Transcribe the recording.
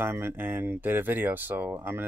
Time and did a video, so I'm gonna